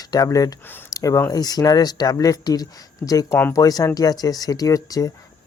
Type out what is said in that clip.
Tablet. এবং এই সিনারেস্ট ট্যাবলেটটির যে কম্পোজিশানটি আছে সেটি হচ্ছে।